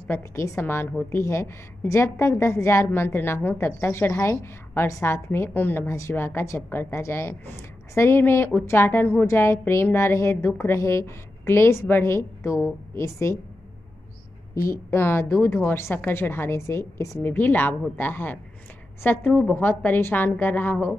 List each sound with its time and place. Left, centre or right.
0.6 s a woman's voice: left
9.2 s a woman's voice: left
14.5 s a woman's voice: left
17.2 s a woman's voice: left
19.5 s a woman's voice: left